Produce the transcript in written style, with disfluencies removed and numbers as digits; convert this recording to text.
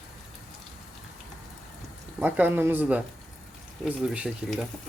Makarnamızı da hızlı bir şekilde.